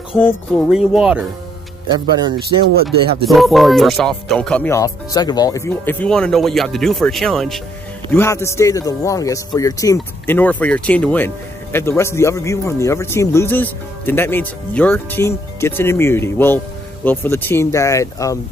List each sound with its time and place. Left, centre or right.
0.1 s speech: centre
1.9 s speech: centre
3.3 s a man's voice: centre